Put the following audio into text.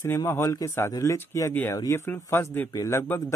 cinema hall के साथ release किया गया है और ये film first day पे लगभग